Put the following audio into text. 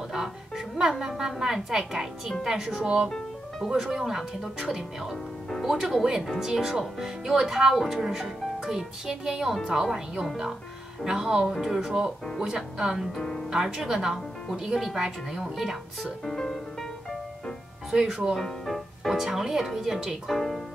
的是慢慢慢慢在改进，但是说不会说用2天都彻底没有了。不过这个我也能接受，因为它我真的是可以天天用，早晚用的。然后就是说，我想，而这个呢，我一个礼拜只能用1、2次，所以说我强烈推荐这一款。